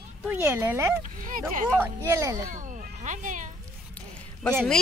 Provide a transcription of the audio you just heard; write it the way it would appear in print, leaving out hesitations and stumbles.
तू ये ले ले, देखो ये ले ले तू। आ गया। बस। मिल।